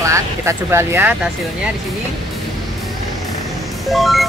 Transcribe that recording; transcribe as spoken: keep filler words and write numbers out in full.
Kita coba lihat hasilnya di sini.